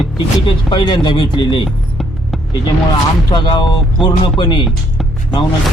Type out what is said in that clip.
तिकीटच पहिल्यांदा भेटलेले आहे. त्याच्यामुळं आमचा गाव पूर्णपणे नवनाथ.